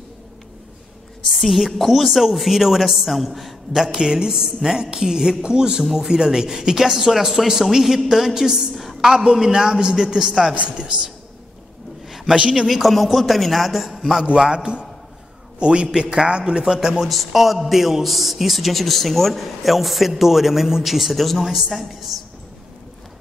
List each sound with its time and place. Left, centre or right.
1.4 s a man's voice: centre
3.9 s a man's voice: centre
10.5 s speech: right
12.4 s a man's voice: right
12.6 s a man's voice: centre
14.5 s a man's voice: right; by 22.2 s centre